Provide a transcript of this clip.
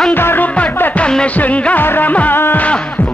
కంగారు పడ్డ కన్నె శృంగారమా.